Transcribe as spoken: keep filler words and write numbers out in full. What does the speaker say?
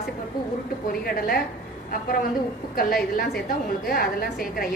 பாசிப்பருப்பு, உருட்டு பொரிகடலை, அப்புறம் வந்து உப்புக்கல்லை இதெல்லாம் சேர்த்தா உங்களுக்கு அதெல்லாம் சேர்க்குற.